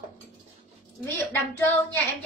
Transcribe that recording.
Ví dụ đầm trơn nha em.